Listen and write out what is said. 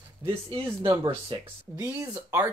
This is number 6. These are